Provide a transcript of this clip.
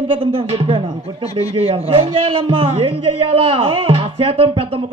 పెద్దమ్మ చెప్పాను. కొట్టినప్పుడు ఏం చేయాలరా? ఏం చేయాలమ్మా? ఏం చెయ్యాలా? ఆ శాతం పెద్దమ్మ.